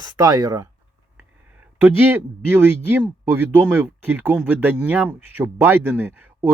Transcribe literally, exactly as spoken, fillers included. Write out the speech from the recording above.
Стайера. Тоді Білий дім повідомив кільком виданням, що Байдени.